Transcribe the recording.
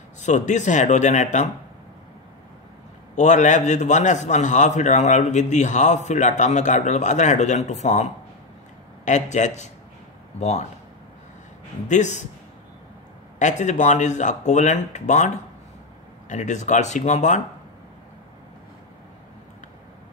So this hydrogen atom overlaps with 1s1 half filled atomic orbital with the half filled atomic orbital of other hydrogen to form HH bond. This HH bond is a covalent bond and it is called sigma bond.